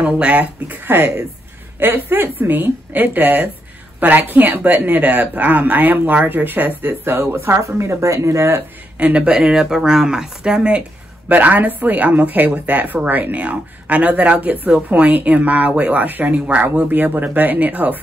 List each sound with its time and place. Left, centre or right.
0.0 s a woman's voice: right
2.9 s speech: right
6.8 s speech: right
8.9 s speech: right
9.5 s speech: centre
11.2 s speech: right